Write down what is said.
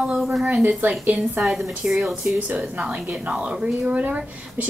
All over her, and it's like inside the material too, so it's not like getting all over you or whatever. But she